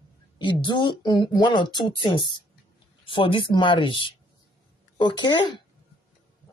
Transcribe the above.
You do one or two things for this marriage. Okay?